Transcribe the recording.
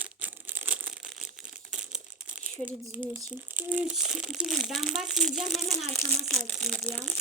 Şöyle düzgün açayım. 3, 2, 1. Ben bakmayacağım. Hemen arkama saklayacağım.